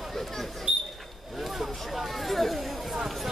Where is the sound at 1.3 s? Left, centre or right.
Centre.